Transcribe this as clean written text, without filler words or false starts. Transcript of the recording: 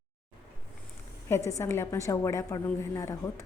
ह्याचे चांगले आपण अशा वड्या पाडून घेणार आहोत.